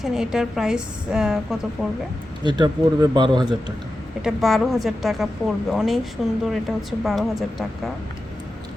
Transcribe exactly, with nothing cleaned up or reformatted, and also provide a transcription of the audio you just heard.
এটার প্রাইস কত পড়বে? এটা পড়বে বারো হাজার টাকা। এটা বারো হাজার টাকা পড়বে। অনেক সুন্দর, এটা হচ্ছে বারো হাজার টাকা।